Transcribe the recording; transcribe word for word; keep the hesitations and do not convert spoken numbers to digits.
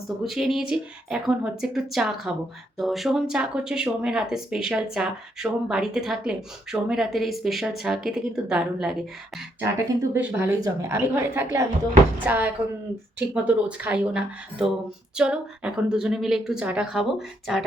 গুছিয়ে নিয়েছি, এখন হচ্ছে একটু চা খাবো। তো সোহম চা করছে, সোহমের হাতে স্পেশাল চা। সোহম বাড়িতে থাকলে সোহমের হাতের এই স্পেশাল চা খেতে কিন্তু দারুণ লাগে। চাটা কিন্তু বেশ ভালোই জমে। আমি ঘরে থাকলে আমি তো চা এখন ঠিকমতো রোজ খাইও না। তো চলো এখন দুজনে মিলে একটু চাটা খাবো। চাটা।